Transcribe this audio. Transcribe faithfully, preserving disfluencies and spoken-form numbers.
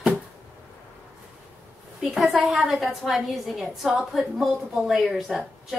Because I have it, that's why I'm using it. So I'll put multiple layers up. Just